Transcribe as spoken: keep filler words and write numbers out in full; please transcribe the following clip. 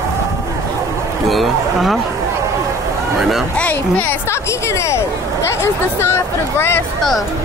You want Uh-huh. Right now? Hey, mm-hmm. Fat, stop eating that. That is the sign for the grass stuff.